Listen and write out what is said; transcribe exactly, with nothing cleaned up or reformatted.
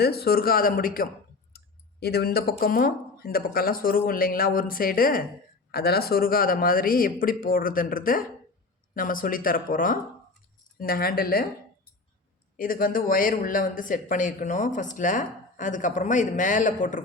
சொருகாத முடிக்கும். இது இந்த பக்கமும் இந்த பக்கம்லாம் சொருகும் இல்லைங்களா, ஒரு சைடு, அதெல்லாம் சொருகாத மாதிரி எப்படி போடுறதுன்றது நம்ம சொல்லித்தர போகிறோம். இந்த ஹேண்டிலு இதுக்கு வந்து ஒயர் உள்ளே வந்து செட் பண்ணியிருக்கணும் ஃபஸ்ட்டில். அதுக்கப்புறமா இது மேலே போட்டிருக்கோம்.